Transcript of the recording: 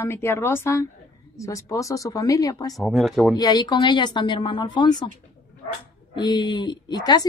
Mi tía Rosa, su esposo, su familia, pues. Oh, mira qué bonito. Y ahí con ella está mi hermano Alfonso. Y casi